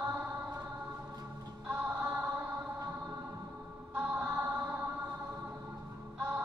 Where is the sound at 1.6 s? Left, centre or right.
Right.